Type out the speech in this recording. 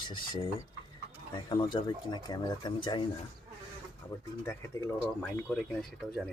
শেষে দেখানো যাবে কিনা ক্যামেরাতে আমি জানি না, আবার ডিম দেখাতে গেলে ওরা মাইন্ড করে কিনা সেটাও জানি।